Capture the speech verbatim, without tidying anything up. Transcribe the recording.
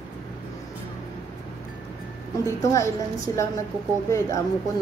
Dito nga ilan silang nagko-COVID. Amo ko.